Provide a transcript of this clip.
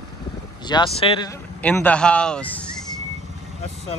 Yasir in the house.